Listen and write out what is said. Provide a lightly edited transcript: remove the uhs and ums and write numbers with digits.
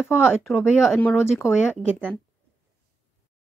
الترابية المرة دي قوية جدا.